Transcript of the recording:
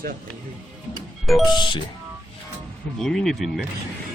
역시 무민이도 있네.